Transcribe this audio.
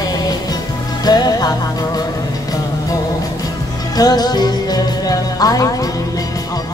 Her heart forevermore. 'Cause she's the girl I dreaming of.